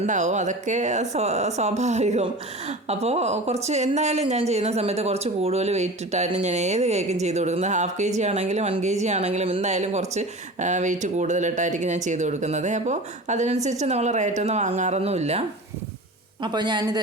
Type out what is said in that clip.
ഉണ്ടാവും, അതൊക്കെ സ്വാഭാവികം. അപ്പോൾ കുറച്ച് എന്തായാലും ഞാൻ ചെയ്യുന്ന സമയത്ത് കുറച്ച് കൂടുതൽ വെയിറ്റ് ഇട്ടായിരുന്നു ഞാൻ ഏത് കേക്കും ചെയ്ത് കൊടുക്കുന്നത്. ഹാഫ് kg ആണെങ്കിലും 1 kg ആണെങ്കിലും എന്തായാലും കുറച്ച് വെയിറ്റ് കൂടുതലിട്ടായിരിക്കും ഞാൻ ചെയ്ത് കൊടുക്കുന്നത്. അപ്പോൾ അതിനനുസരിച്ച് നമ്മൾ റേറ്റൊന്നും വാങ്ങാറൊന്നുമില്ല. അപ്പോൾ ഞാനിത്.